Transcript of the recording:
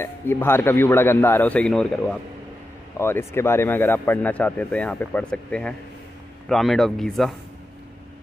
ये बाहर का व्यू बड़ा गंदा आ रहा है, उसे इग्नोर करो आप। और इसके बारे में अगर आप पढ़ना चाहते हैं तो यहाँ पे पढ़ सकते हैं, पिरामिड ऑफ गीज़ा।